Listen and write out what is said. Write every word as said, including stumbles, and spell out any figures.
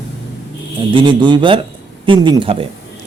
দিনে দুইবার তিন দিন খাবে।